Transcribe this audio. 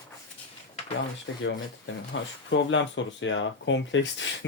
Yanlışlıkla geometri demedim. Ha, şu problem sorusu ya. Kompleks düşün.